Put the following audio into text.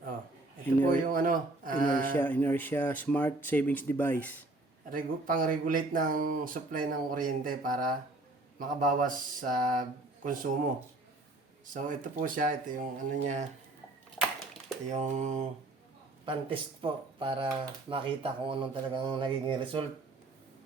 Oh, ito po yung ano, Inertia Smart Savings Device. Pang-regulate ng supply ng kuryente para makabawas sa konsumo. So ito po siya, ito yung ano niya, ito yung pantest po para makita kung anong talagang nagiging result.